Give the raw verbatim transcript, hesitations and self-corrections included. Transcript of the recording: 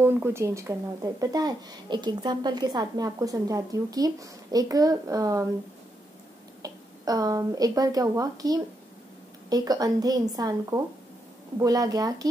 को चेंज करना होता है। पता है, एक एग्जाम्पल के साथ मैं आपको समझाती हूँ कि एक आ, आ, एक बार क्या हुआ कि एक अंधे इंसान को बोला गया कि।